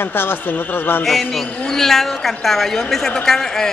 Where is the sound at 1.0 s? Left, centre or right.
Centre.